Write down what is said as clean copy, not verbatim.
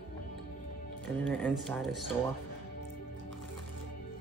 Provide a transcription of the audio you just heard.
And then the inside is soft.